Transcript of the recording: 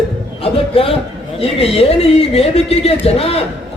ಅದಕ್ಕ ಈಗ ಏನು ಈ ವೇದಿಕೆಗೆ ಜನ.